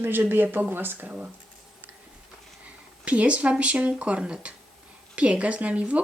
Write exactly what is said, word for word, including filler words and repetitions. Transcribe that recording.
Żeby je pogłaskała. Pies wabi się Kornet. Biega z nami.